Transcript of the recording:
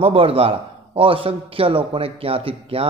દ્વારા અસંખ્ય લોકોને ક્યાંથી ક્યાં.